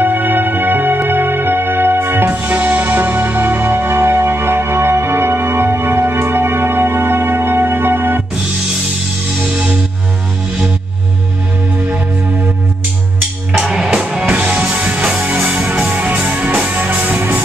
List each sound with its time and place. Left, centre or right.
0.0 s music: right
2.3 s music: right
9.5 s music: right
13.6 s music: centre
14.2 s music: right
15.8 s music: right